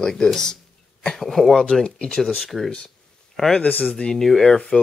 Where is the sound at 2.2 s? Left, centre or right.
Centre.